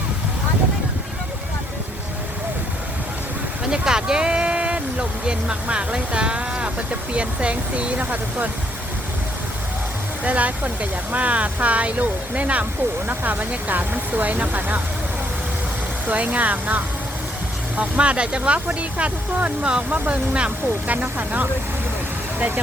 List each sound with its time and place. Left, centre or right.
3.7 s speech: centre; by 8.4 s right
10.2 s speech: right
16.0 s speech: right